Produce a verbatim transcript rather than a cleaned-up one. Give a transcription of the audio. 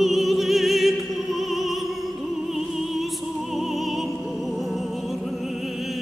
(no speech)